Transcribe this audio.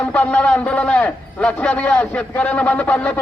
पाडणारं आंदोलन आहे, लक्षात घ्या. शेतकऱ्यांना बंद पाडलं.